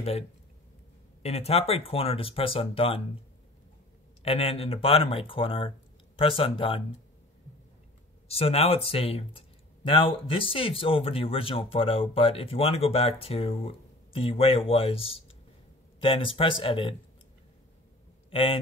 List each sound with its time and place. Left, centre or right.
1.2 s speech: left
4.2 s speech: left
8.3 s speech: left
18.3 s a man's voice: left